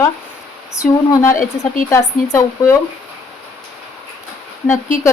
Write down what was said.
शिवून होणार, याच्यासाठी टाचणीचा उपयोग नक्की.